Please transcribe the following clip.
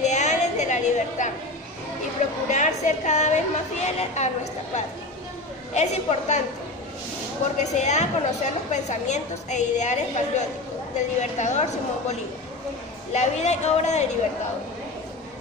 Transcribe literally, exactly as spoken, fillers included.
Ideales de la libertad y procurar ser cada vez más fieles a nuestra patria. Es importante porque se da a conocer los pensamientos e ideales patrióticos del Libertador Simón Bolívar. La vida y obra del Libertador.